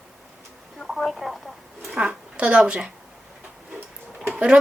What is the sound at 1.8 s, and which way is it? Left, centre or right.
Speech, centre.